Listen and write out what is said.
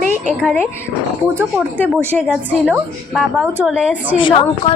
এখানে পুজো করতে বসে গেছিল, বাবাও চলে এসেছিল।